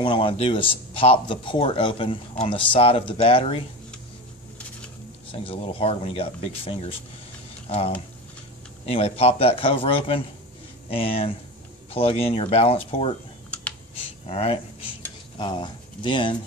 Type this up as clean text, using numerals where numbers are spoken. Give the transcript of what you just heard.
What I want to do is pop the port open on the side of the battery. This thing's a little hard when you got big fingers. Anyway, pop that cover open and plug in your BalancePort. All right. Then